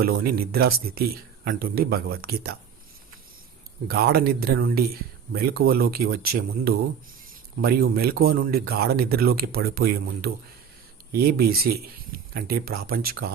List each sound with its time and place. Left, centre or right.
0.0 s speech: right
3.8 s speech: right